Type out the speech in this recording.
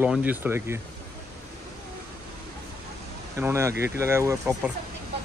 Lounge इस तरह की है, इन्होंने यहाँ गेट ही लगाया हुआ है प्रॉपर।